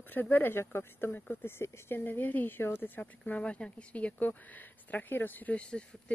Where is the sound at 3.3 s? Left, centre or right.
Left.